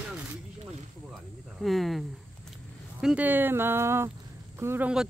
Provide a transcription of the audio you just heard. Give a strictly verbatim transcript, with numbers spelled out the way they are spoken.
그냥 물귀신만 유튜버가 아닙니다. 예. 근데 막 그런 것.